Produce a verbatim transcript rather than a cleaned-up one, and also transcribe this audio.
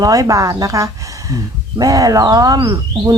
ร้อยบาทนะคะ แม่ล้อมบุญ